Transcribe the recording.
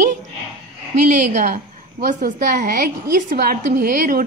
मिलेगा। वह सोचता है कि इस बार तुम्हें रोटी।